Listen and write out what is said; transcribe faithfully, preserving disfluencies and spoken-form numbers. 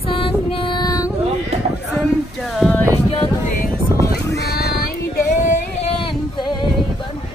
Sang ngang, xin trời cho thuyền xuôi mãi để em về bên.